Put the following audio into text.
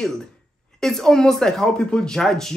It's almost like how people judge.